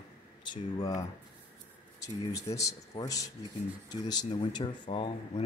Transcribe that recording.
To use this, of course. You can do this in the winter, fall, whenever.